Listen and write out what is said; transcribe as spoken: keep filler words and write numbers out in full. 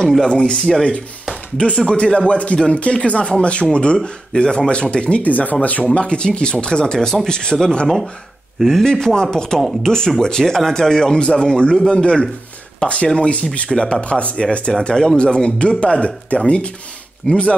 Nous l'avons ici avec de ce côté la boîte qui donne quelques informations aux deux, des informations techniques, des informations marketing qui sont très intéressantes puisque ça donne vraiment les points importants de ce boîtier. À l'intérieur, nous avons le bundle partiellement ici puisque la paperasse est restée à l'intérieur. Nous avons deux pads thermiques. Nous avons